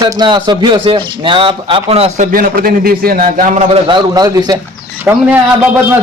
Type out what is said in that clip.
પંચાયતના સભ્યો છે ને આ પણ સભ્યનો પ્રતિનિધિ છે ને આ ગામના બધા જાગૃત નાગરિક છે. તમને આ બાબતમાં